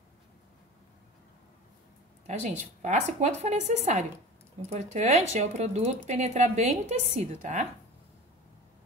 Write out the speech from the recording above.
Tá, gente? Faça o quanto for necessário. O importante é o produto penetrar bem no tecido, tá?